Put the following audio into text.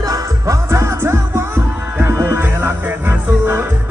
ของเธอเธอหวังแค่คนนี้รักแค่ที่สุด